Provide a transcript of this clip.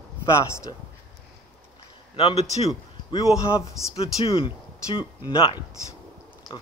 faster. Number two, we will have Splatoon tonight. Of